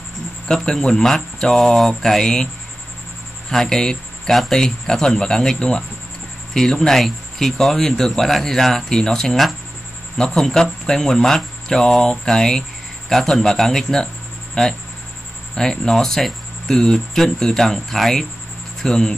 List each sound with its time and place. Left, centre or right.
0.5 s speech: centre